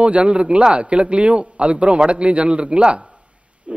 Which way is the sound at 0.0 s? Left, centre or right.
Right.